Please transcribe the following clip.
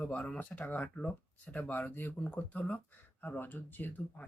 12 মাসে টাকা খাটলো, সেটা 12 দিয়ে গুণ করতে হলো। আর রজত যেহেতু 5।